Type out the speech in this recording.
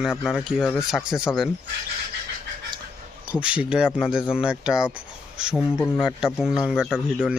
আপনারা কিভাবে সাকসেস হবেন, খুব শীঘ্রই আপনাদের জন্য একটা সম্পূর্ণ একটা পূর্ণাঙ্গ একটা ভিডিও।